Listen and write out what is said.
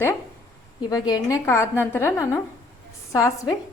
ಇವಾಗ ಎಣ್ಣೆ ಕಾದ ನಂತರ ನಾನು ಸಾಸಿವೆ.